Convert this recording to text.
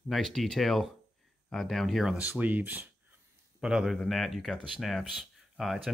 Nice detail down here on the sleeves. But other than that, you've got the snaps. It's a